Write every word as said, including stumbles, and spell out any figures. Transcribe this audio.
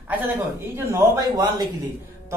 ଆଚ୍ଛା ଦେଖ, ଏଇ ଯୋଉ ନଅ ବାଇ ୱାନ୍ ଲେଖିଲି।